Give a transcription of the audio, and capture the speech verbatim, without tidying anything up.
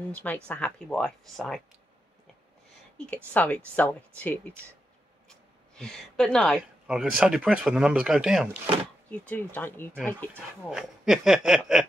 Makes a happy wife. So yeah. He gets so excited. But no. I get so depressed when the numbers go down. You do, don't you? Yeah. Take it to heart.